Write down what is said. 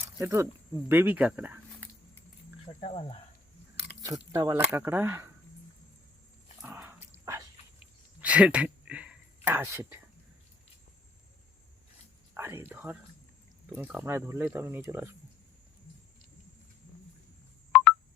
এ তো বেবি কাঁকড়া, ছোট্টাওয়ালা কাঁকড়া। Set set. আরে ধর, তুমি কামড়ায় ধরলেই তো আমি নিয়ে চলে আসবো।